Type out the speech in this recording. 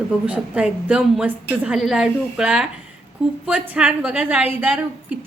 बघू शकता, एकदम मस्त झालेला आहे ढोकळा, खूपच छान. बघा, जाळीदार किती.